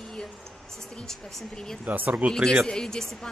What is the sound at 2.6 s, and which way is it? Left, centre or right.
Speech, centre.